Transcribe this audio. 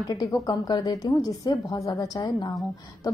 Quantity को कम कर देती हूँ जिससे बहुत ज़्यादा चाय ना हो। तो।